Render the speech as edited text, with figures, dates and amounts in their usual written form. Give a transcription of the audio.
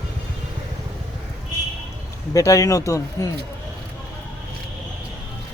Battery নতুন। হুম।